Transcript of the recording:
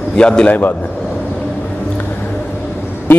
याद दिलाएं बाद में।